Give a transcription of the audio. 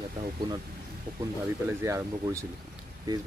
এটা সপোন ভাবি পেলাই যে আৰম্ভ কৰিছিলোঁ। 23।